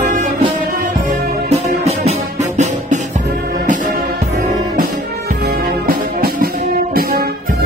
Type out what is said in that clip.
(no speech)